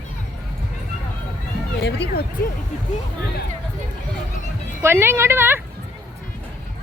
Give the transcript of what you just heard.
രേവതി കൊച്ചു. പൊന്നെ, ഇങ്ങോട്ട് വാ.